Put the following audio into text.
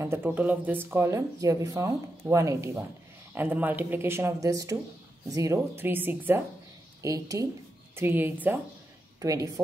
And the total of this column, here we found 181. And the multiplication of this two, 0, 3 6 are 18, 3 8 are 24.